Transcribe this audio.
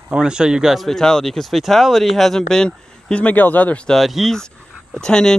I want to show you guys Fatality, because Fatality hasn't been, he's Miguel's other stud. He's a 10-inch.